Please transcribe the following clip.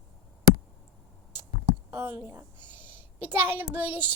Olmuyor. Bir tane böyle.